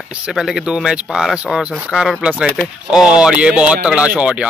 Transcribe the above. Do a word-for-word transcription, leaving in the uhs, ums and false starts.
इससे पहले के दो मैच पारस और संस्कार और प्लस रहे थे। और ये बहुत तगड़ा शॉट यार।